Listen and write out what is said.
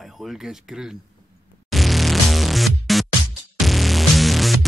Bei Holgers Grillen.